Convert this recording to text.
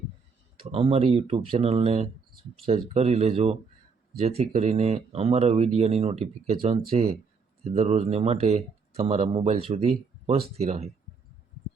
તો અમારી યુટ્યુબ ચેનલને સબસ્ક્રાઈબ કરી લેજો, જેથી કરીને અમારા વિડીયોની નોટિફિકેશન છે તે દરરોજને માટે તમારા મોબાઈલ સુધી પહોંચતી રહે.